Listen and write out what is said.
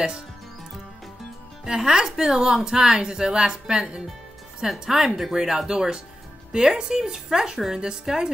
It has been a long time since I last spent time in the great outdoors. The air seems fresher and the skies.